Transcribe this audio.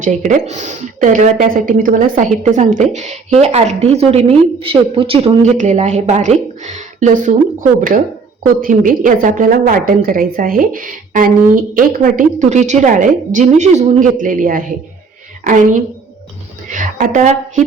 इकडे. तर त्यासाठी मी तुम्हाला साहित्य सांगते. हे अर्धी जोडी मी शेपू चिरून घेतलेला आहे बारीक, लसूण, खोबरं, कोथिंबीर याचं आपल्याला वाटण करायचं आहे आणि एक वाटी तुरीची डाळ आहे जी मी शिजवून घेतलेली आहे. आणि आता ही